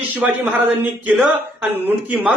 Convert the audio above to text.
शिवाजी महाराजांनी केलं आणि मुंडकी मारून.